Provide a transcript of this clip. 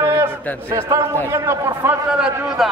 Se están muriendo por falta de ayuda.